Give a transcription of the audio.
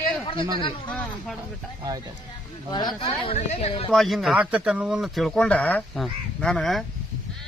ನಿಮಗ್ರಿ? ಆಯ್ತು. ಹಿಂಗ ಆಗ್ತೈತೆ ಅನ್ನೋದನ್ನ ತಿಳ್ಕೊಂಡ ನಾನು.